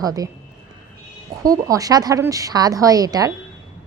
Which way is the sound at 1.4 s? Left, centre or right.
Centre.